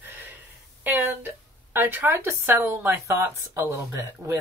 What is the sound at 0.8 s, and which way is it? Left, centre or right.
Speech, right.